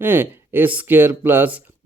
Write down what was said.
হ্যাঁ, এ square plus.